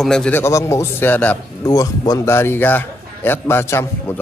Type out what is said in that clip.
Hôm nay em giới thiệu các bác mẫu xe đạp đua Bontrager S300, một.